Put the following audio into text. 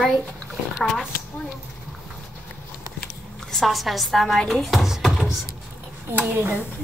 Right across. This also has Thumb ID, so just yeet it open.